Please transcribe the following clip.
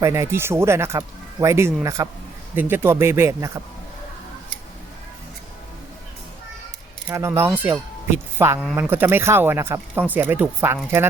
ไปในที่ชูดนะครับ ไว้ดึงนะครับ ดึงเจ้าตัวเบเบดนะครับ ถ้าน้องๆเสียบผิดฝั่งมันก็จะไม่เข้านะครับ ต้องเสียบไปถูกฝั่งแค่นั้น